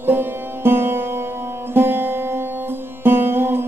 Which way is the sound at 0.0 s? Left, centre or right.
Right.